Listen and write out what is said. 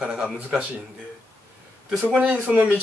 かなか難しいんで、でそこにその道。